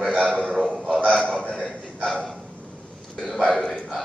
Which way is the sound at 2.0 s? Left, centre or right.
Centre.